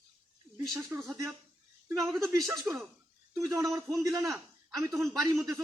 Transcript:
বিশ্বাস করো সাদিয়া, তুমি আমাকে তো বিশ্বাস করো। তুমি যখন আমার ফোন দিলে না, আমি তখন বাড়ির মধ্যে।